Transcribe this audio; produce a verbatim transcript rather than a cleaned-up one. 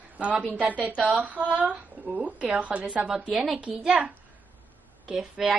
Vamos a pintarte estos ojos. Uh, qué ojos de sapo tiene, Quilla. Qué fea.